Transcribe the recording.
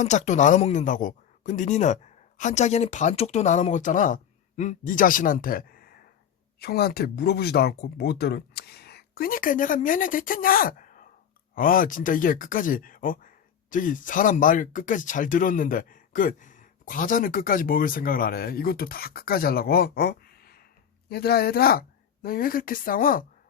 한 짝도 나눠 먹는다고. 근데 니는 한 짝이 아닌 반쪽도 나눠 먹었잖아. 응? 니 자신한테. 형한테 물어보지도 않고 멋대로. 그니까 내가 미안하다 했잖아. 아, 진짜 이게 끝까지, 어? 저기 사람 말 끝까지 잘 들었는데 그 과자는 끝까지 먹을 생각을 안 해. 이것도 다 끝까지 하려고, 어? 얘들아, 얘들아, 너희 왜 그렇게 싸워?